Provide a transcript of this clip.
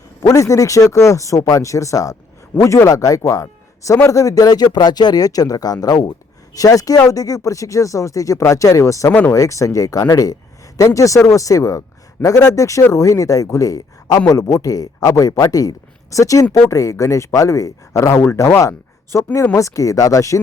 Police निरीक्षक सोपान शिरसाट, उज्ज्वला गायकवाड, समर्थ विद्यालयाचे प्राचार्य चंद्रकांत राऊत, शासकीय औद्योगिक प्रशिक्षण संस्थेचे प्राचार्य व समन्वयक संजय कानडे, त्यांचे सर्व सेवक, नगराध्यक्ष रोहिणीताई घुले, अमोल बोठे, अभय पाटील, सचिन पोटरे, गणेश पालवे, राहुल ढवाण, स्वप्नील म्हस्के, दादा शिंदे.